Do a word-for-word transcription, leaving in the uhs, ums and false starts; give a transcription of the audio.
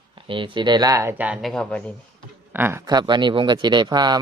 นี่สิได้ลาอาจารย์นะครับวันนี้ อ่ะครับวันนี้ผมก็สิได้พา